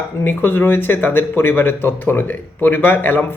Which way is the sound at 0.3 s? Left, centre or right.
Left.